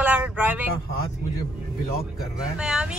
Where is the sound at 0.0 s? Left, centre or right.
Centre.